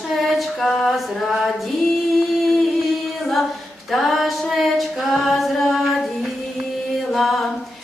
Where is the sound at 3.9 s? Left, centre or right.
Centre.